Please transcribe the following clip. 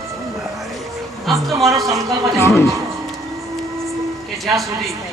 આપ તો મારો સંકલ્પ જાણો છો કે જ્યાં સુધી.